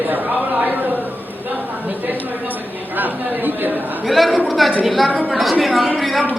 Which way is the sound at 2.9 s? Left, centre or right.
Right.